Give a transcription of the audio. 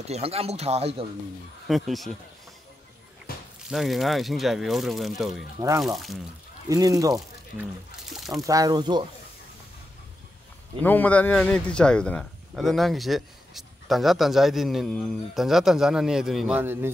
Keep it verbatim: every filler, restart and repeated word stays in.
ꯍꯪꯒꯥꯝꯕꯨꯛ ꯊꯥ ꯍꯩꯇꯕ ꯃꯤꯅꯤ। ꯅꯪꯁꯦ ꯉꯔꯥꯡ ꯏꯁꯤꯡ ꯆꯥꯏꯕꯤꯍꯧꯗ꯭ꯔꯕ ꯀꯩꯅꯣꯝ ꯇꯧꯏ। ꯉꯔꯥꯡꯂꯣ? ꯏꯅꯤꯟꯗꯣ ꯌꯥꯝ ꯆꯥꯏꯔꯣꯁꯨ। ꯅꯣꯡꯃꯗ ꯑꯅꯤꯔꯛ ꯑꯅꯤꯔꯛꯇꯤ ꯆꯥꯏꯌꯨꯗꯅ। ꯑꯗꯣ ꯅꯪꯒꯤꯁꯦ ꯇꯟꯖꯥ ꯇꯟꯖꯥꯗꯤ ꯇꯟꯖꯥ ꯇꯟꯖꯥꯅꯅꯦ ꯑꯗꯨꯅꯤꯅꯦ। ꯃꯥꯅꯦ।